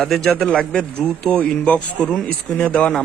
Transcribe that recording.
যাদের যাদের লাগবে দ্রুত ইনবক্স করুন, স্ক্রিনে দেওয়া।